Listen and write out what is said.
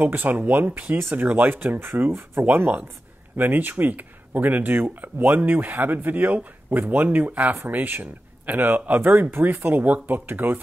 Focus on one piece of your life to improve for 1 month. And then each week, we're going to do one new habit video with one new affirmation and a very brief little workbook to go